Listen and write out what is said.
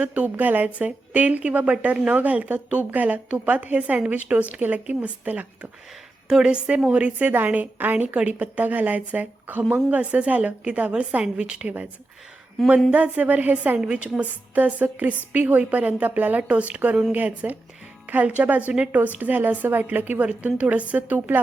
तूप घालायचं आहे. तेल किंवा बटर न घालता तूप घाला. तुपात हे सँडविच टोस्ट केलं की मस्त लागतं. थोडेसे मोहरीचे दाणे आणि कढीपत्ता घालायचा आहे. खमंग असं झालं की त्यावर सँडविच ठेवायचं. मंद आचेवर हे सँडविच मस्त असं क्रिस्पी होईपर्यंत आपल्याला टोस्ट करून घ्यायचं आहे. खालच्या बाजूने टोस्ट झालं असं वाटलं की वरतून थोडंसं तूप.